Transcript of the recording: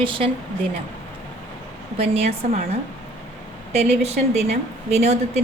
Television ദിനം ഉപന്യാസമാണ്. Television ദിനം വിനോദത്തിന്റെ.